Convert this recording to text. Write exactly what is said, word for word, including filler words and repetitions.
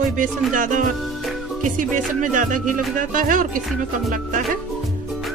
कोई बेसन ज़्यादा, किसी बेसन में ज़्यादा घी लग जाता है और किसी में कम लगता है।